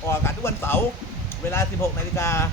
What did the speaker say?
ออกอากาศทุกวันเสาร์เวลา 16 นาฬิกา